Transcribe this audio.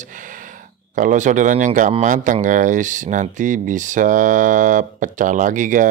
Kalau solderannya nggak matang guys, nanti bisa pecah lagi guys.